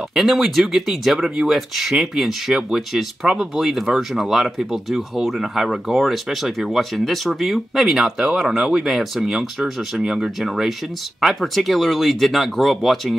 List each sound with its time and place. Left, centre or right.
0.1 s speech: centre